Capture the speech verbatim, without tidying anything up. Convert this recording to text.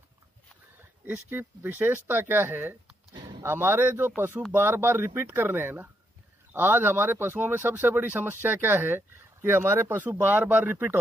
इसकी विशेषता क्या है, हमारे जो पशु बार बार रिपीट कर रहे हैं ना, आज हमारे पशुओं में सबसे बड़ी समस्या क्या है कि हमारे पशु बार बार रिपीट।